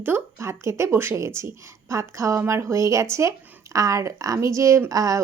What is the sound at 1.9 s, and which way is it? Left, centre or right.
A woman's voice, right.